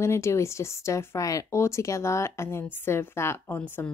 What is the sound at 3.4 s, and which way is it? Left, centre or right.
Speech, left.